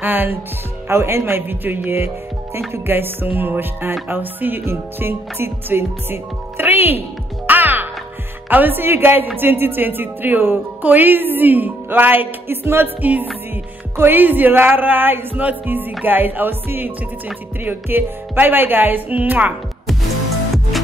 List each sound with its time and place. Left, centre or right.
0.0 s speech: right
0.8 s speech: right
7.4 s music: right
8.5 s speech: right
20.7 s music: centre